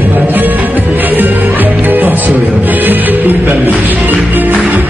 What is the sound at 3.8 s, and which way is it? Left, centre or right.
Music, right.